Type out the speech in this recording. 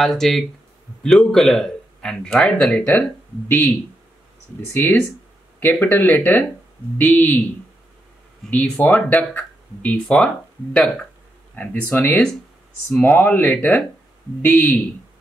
I'll take blue color and write the letter D. So this is capital letter D. D for duck. D for duck. And this one is small letter D.